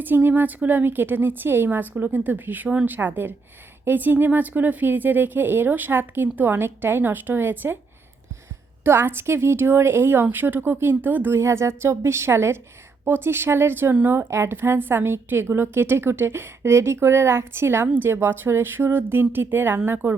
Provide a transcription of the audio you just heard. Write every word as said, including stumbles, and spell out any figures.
চিংড়ি মাছগুলো আমি কেটে নিচ্ছি। এই মাছগুলো কিন্তু ভীষণ স্বাদের। এই চিংড়ি মাছগুলো ফ্রিজে রেখে এরও স্বাদ কিন্তু অনেকটাই নষ্ট হয়েছে। তো আজকে ভিডিওর এই অংশটুকু কিন্তু দুই হাজার চব্বিশ সালের পঁচিশ সালের জন্য অ্যাডভান্স আমি একটু এগুলো কেটে কুটে রেডি করে রাখছিলাম যে বছরের শুরুর দিনটিতে রান্না করব।